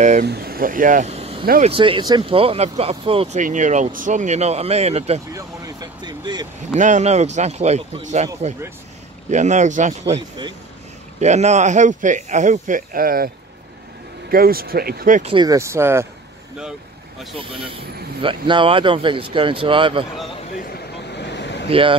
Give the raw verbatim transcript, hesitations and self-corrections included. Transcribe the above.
Um, but yeah, no, it's it's important. I've got a fourteen-year-old son, you know what I mean? I don't, You don't want to infect him, do you? No, no, exactly, exactly. Yeah, no, exactly. Yeah, no, I hope it, I hope it uh, goes pretty quickly, this... Uh, No, it's not going to. No, I don't think it's going to either. Yeah.